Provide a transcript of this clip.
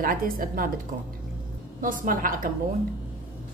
العدس قد ما بدكم، نص ملعقة كمون.